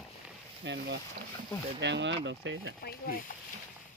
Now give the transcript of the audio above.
แม่นบ่ แสดงว่าต้องใส่ ไปด้วย